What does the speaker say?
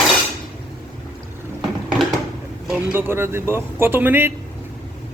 বন্ধ করে দিব। কত মিনিট?